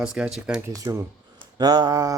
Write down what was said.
Gerçekten kesiyor mu? Aa!